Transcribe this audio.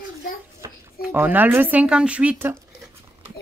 On a le 58.